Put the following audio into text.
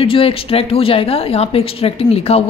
जो है एक्सट्रैक्ट हो जाएगा, यहाँ पे एक्सट्रैक्टिंग लिखा हुआ।